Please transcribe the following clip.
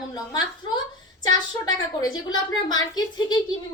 Long, মাত্র 400 টাকা করে, যেগুলো আপনার মার্কেট থেকেই কিনে।